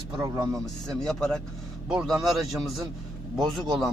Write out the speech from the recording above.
Programlama sistemi yaparak buradan aracımızın bozuk olan